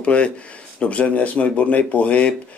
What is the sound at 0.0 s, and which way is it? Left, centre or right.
Speech, left.